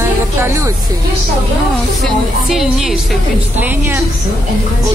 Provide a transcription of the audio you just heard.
На вертолете. Ну, сильнейшее впечатление.